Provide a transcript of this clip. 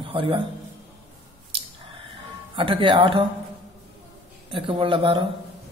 ହରିବା। 8 କେ 8, 1 ବଳିଲା 12।